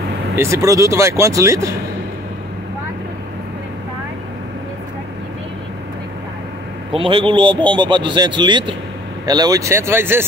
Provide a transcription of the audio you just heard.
Esse produto vai quantos litros? 4 litros por hectare e esse daqui meio litro por hectare. Como regulou a bomba para 200 litros, ela é 800, vai 16.